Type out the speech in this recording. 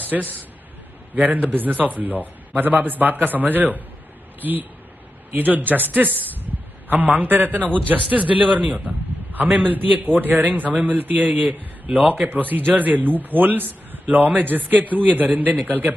Justice, we are in the business of law. मतलब आप इस बात का समझ रहे हो कि ये जो जस्टिस हम मांगते रहते हैं ना, वो जस्टिस डिलीवर नहीं होता। हमें मिलती है कोर्ट हियरिंग्स, हमें मिलती है ये लॉ के प्रोसीजर्स, ये loop holes law में, जिसके थ्रू ये दरिंदे निकल के।